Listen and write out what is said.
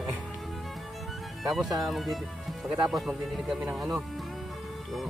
Tapos pagkatapos magdidilig kami ng ano, yung